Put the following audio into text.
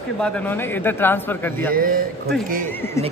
उसके बाद उन्होंने इधर ट्रांसफर कर दिया। ये खुद की।